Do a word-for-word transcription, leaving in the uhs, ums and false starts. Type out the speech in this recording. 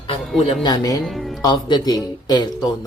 Ang ulam namin of the day, eto.